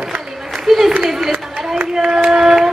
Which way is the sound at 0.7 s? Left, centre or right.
Centre.